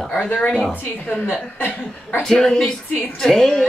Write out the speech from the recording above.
Are there any teeth in the? Are there any teeth?